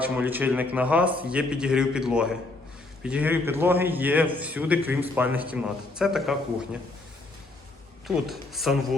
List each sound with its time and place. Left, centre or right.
0.0 s a man's voice: centre
8.0 s a man's voice: centre